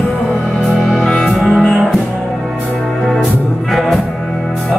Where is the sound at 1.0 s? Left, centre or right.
Centre.